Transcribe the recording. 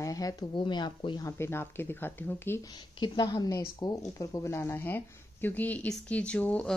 है, तो वो मैं आपको यहाँ पे नाप के दिखाती हूँ कि कितना हमने इसको ऊपर को बनाना है, क्योंकि इसकी जो